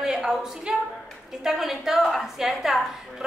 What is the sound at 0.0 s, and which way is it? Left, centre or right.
A woman's voice, centre.